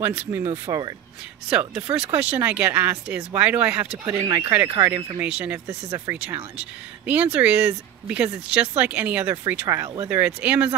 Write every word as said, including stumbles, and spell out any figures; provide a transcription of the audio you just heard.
once we move forward. So the first question I get asked is, why do I have to put in my credit card information if this is a free challenge? The answer is because it's just like any other free trial, whether it's Amazon.